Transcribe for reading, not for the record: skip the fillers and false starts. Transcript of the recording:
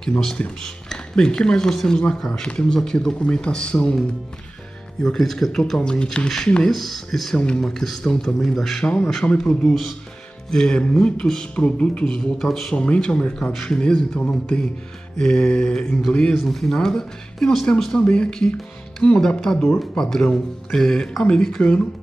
Que nós temos. Bem, o que mais nós temos na caixa? Temos aqui a documentação, eu acredito que é totalmente em chinês. Essa é uma questão também da Xiaomi. A Xiaomi produz muitos produtos voltados somente ao mercado chinês, então não tem inglês, não tem nada. E nós temos também aqui um adaptador padrão americano.